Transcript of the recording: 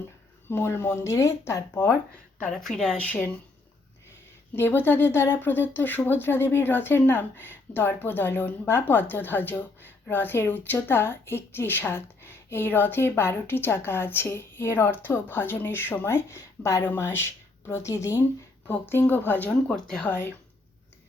মূল মন্দিরে তারপর তারা ফিরে আসেন। দেবতাদের দ্বারা প্রদত্ত সুভদ্রা দেবীর রথের নাম দর্পদলন বা পদ্মধ্বজ। রথের উচ্চতা 31 হাত। এই রথে 12টি চাকা আছে। এর অর্থ ভজনের সময় 12 মাস প্রতিদিন ভক্তিঙ্গ ভজন করতে হয়।